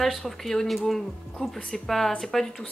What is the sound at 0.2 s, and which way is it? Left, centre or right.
Speech, centre.